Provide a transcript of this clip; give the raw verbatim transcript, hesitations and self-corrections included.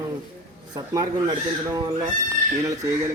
సత్మార్గం నడిపించడం వల్ల నేను అలా చేయగలిగాను.